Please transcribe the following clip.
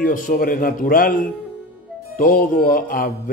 Sobrenatural, todo